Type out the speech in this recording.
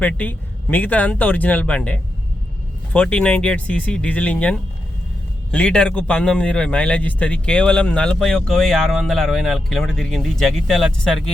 పెట్టి మిగతా అంతా ఒరిజినల్ బండే. 1498 cc diesel engine, లీటర్కు 19-20 mileage ఇస్తుంది. కేవలం 41,664 కిలోమీటర్ తిరిగింది. జగిత్యాల వచ్చేసరికి.